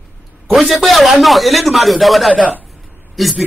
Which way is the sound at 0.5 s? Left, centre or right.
Centre.